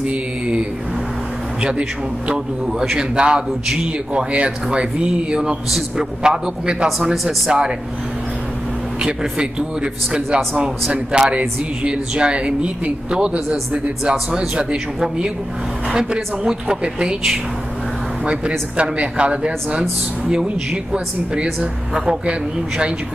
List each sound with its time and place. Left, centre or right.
0.0 s mantra: right
1.6 s a man's voice: right
9.0 s a man's voice: centre
18.8 s a man's voice: right